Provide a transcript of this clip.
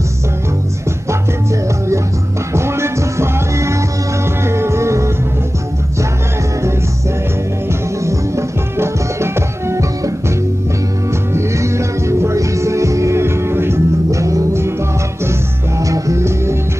Saints, I can tell you, only to find Jah and his saints. Hear them praising, oh Marcus Garvey.